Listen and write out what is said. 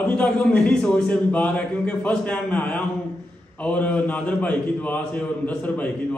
अभी तक तो मेरी सोच से भी बाहर है, क्योंकि फर्स्ट टाइम मैं आया हूँ और नादर भाई की दुआ से और मुदस्सर भाई की दुआ।